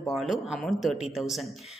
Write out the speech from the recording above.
Balu, amount 30,000.